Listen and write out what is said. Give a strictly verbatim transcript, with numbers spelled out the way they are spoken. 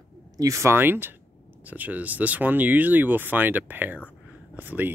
you find, such as this one, you usually will find a pair of leaves.